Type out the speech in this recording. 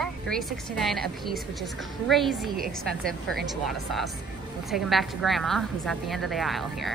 $3.69 a piece, which is crazy expensive for enchilada sauce. We'll take them back to Grandma, who's at the end of the aisle here.